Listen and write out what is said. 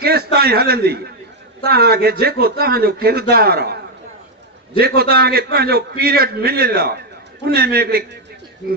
ڪيستائين هلندي؟ توهان کي جيڪو توهان جو ڪردار آ، جيڪو توهان کي پنهنجو پيريڊ مليل آ، انهي ۾ هڪڙي.